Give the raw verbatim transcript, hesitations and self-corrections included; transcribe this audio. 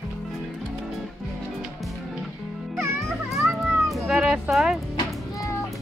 Is that her size?